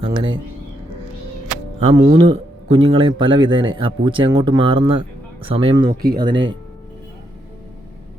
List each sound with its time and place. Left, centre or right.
0.0 s speech: centre
1.8 s speech: centre
6.0 s speech: right
6.2 s speech: centre